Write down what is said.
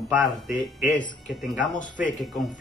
Comparte es que tengamos fe, que confiemos.